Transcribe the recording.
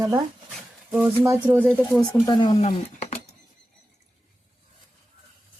కదా, రోజు మార్చి రోజు అయితే కోసుకుంటానే ఉన్నాము.